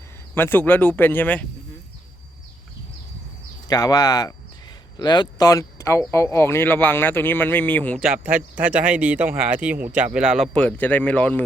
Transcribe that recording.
มันสุกแล้วดูเป็นใช่ไหม อือฮึ กะว่า แล้วตอนเอาออกนี่ระวังนะ ตรงนี้มันไม่มีหูจับ ถ้าจะให้ดีต้องหาที่หูจับเวลาเราเปิดจะได้ไม่ร้อนมือ